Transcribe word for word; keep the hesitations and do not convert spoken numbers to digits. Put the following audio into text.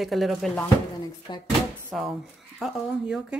Take a little bit longer than expected. So, uh-oh, you okay?